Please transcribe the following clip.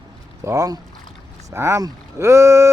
สอง สาม เอ